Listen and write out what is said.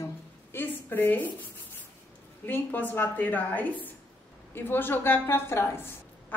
Spray, limpo as laterais e vou jogar para trás.